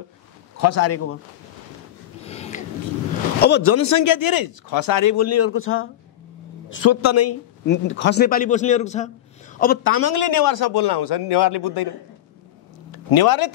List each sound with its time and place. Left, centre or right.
0.6 s a man's voice: left
2.2 s a sound: centre
3.3 s a man's voice: left
3.7 s a man's voice: left
7.6 s a man's voice: left
10.1 s a man's voice: left
12.9 s speech: left